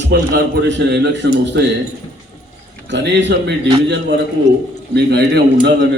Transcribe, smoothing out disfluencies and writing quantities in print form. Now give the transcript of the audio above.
Municipal corporation election వస్తే కనీసం మీ division వరకు మీకు ఐడియా ఉండాలని.